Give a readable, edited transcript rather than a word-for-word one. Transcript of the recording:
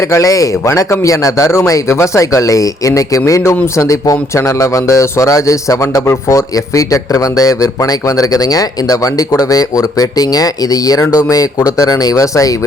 நேயர்களே வணக்கம். என தருமை விவசாயிகளே, இன்னைக்கு மீண்டும் சந்திப்போம் சேனலில் வந்து ஸ்வராஜ் 744 FE tractor வந்து விற்பனைக்கு வந்திருக்குதுங்க. இந்த வண்டி கூடவே ஒரு பெட்டிங்க. இது இரண்டுமே கொடுத்தரன்னு விவசாயி.